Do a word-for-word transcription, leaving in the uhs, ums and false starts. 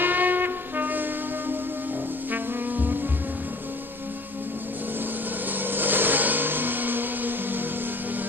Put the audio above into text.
(no speech)